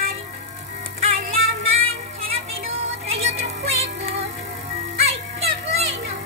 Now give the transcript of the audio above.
A la mancha, la pelota y otros juegos. ¡Ay, qué bueno!